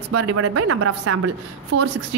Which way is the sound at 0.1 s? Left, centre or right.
Right.